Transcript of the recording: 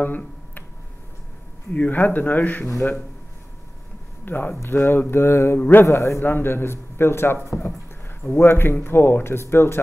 You had the notion that the river in London has built up a working port, has built